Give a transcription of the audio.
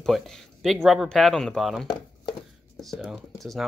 Put big rubber pad on the bottom, so it does not